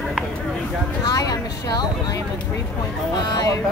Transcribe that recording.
Hi, I'm Michelle. I am a 3.5.